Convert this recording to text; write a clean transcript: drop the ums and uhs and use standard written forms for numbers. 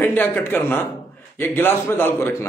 भिंडियां कट करना, एक गिलास में डाल को रखना।